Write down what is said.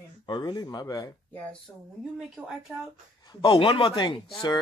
Oh, really? My bad. Yeah, so when you make your iCloud. Oh, one more thing, sir.